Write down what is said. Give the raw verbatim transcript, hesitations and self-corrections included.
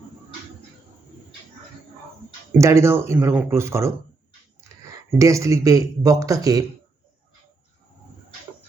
দাঁড়িয়ে দাও, inverted comma close করো। ড্যাশ লিখবে বক্তাকে।